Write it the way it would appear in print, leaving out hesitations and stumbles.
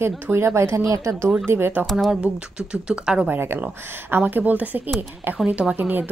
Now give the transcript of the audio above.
ধইরা বাইধা নিয়ে একটা দৌড় দিবে, তখন আমার বুক ধুক ধুক ধুক ধুক আরও বাইরে গেল। আমাকে বলতেছে কি, এখনই তোমাকে নিয়ে।